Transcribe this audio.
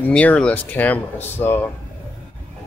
Mirrorless cameras. So.